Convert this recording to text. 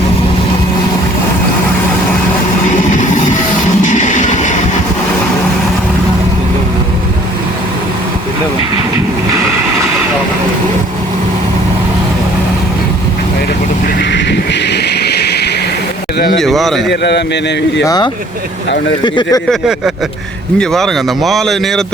இங்கே பாருங்க. ஆ? இங்கே பாருங்க, அந்த மாலை நேரத்து.